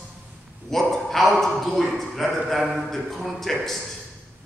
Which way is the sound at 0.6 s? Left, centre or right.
Centre.